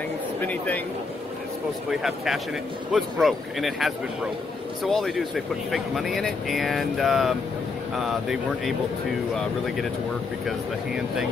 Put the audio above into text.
Spinny thing, it's supposed to have cash in it, was broke, and it has been broke. So all they do is they put fake money in it, and they weren't able to really get it to work because the hand thing.